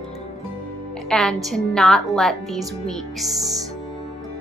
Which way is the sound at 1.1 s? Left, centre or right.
Centre.